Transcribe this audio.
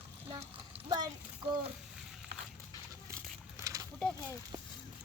Na ban kor. Ute he.